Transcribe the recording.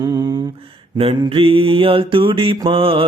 நன்றியால் துதி.